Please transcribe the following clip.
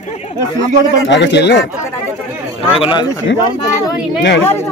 आगस ले लो। नहीं।